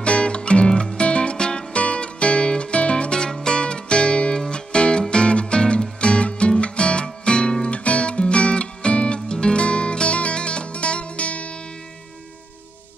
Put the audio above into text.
(no speech)